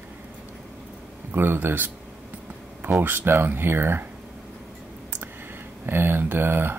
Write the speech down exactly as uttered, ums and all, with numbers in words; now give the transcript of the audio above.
Glue this post down here, and uh,